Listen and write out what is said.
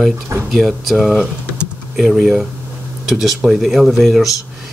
Right, get area to display the elevators.